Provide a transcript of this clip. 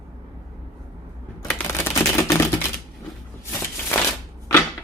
(no speech)